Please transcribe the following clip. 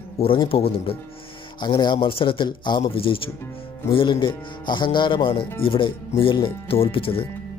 ഉറങ്ങിപ്പോകുന്നുണ്ട്. അങ്ങനെ ആ മത്സരത്തിൽ ആമ വിജയിച്ചു. മുയലിന്റെ അഹങ്കാരമാണ് ഇവിടെ മുയലിനെ തോൽപ്പിച്ചത്.